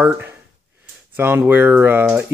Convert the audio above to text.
Found where